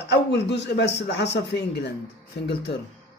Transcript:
أول جزء بس اللي حصل في England، في إنجلترا.